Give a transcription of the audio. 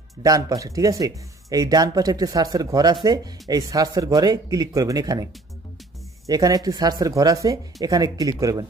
ডান পাশে, ঠিক আছে? এই ডান পাশে একটি সার্চের ঘর আছে, এই সার্চের ঘরে ক্লিক করবেন। এখানে একটি সার্চের ঘর আছে, এখানে ক্লিক করবেন।